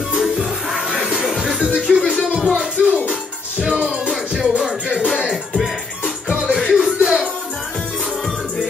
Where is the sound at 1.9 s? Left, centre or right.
Centre.